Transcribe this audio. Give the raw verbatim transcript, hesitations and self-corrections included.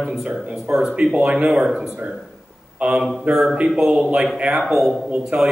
Concerned, as far as people I know are concerned. Um, there are people like Apple will tell